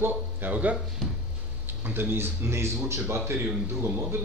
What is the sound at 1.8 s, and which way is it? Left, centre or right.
Speech, right.